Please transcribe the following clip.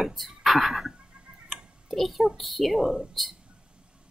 They're so cute.